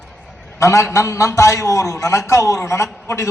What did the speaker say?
ನನ್ನ ತಾಯಿ ಊರು, ನನ್ನ ಅಕ್ಕ ಊರು, ನನ್ನ ಕೊಟ್ಟಿದ್ದು.